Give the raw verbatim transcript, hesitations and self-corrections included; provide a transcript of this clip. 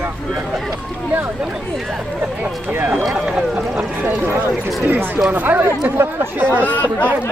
No, no. Yeah. Jeez, going on. I like the lawn chairs.